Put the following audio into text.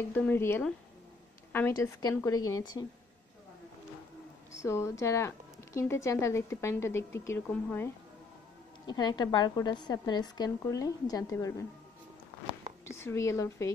একদমই রিয়েল। আমি এটা স্ক্যান করে কিনেছি। সো যারা কিনতে চান তারা দেখতে পারেন এটা দেখতে কীরকম হয়। এখানে একটা বারকোড আছে, আপনারা স্ক্যান করলেই জানতে পারবেন it's real or fake.